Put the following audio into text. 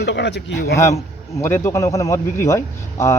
দোকান আছে কি? হ্যাঁ, মদের দোকানে, ওখানে মদ বিক্রি হয়। আর।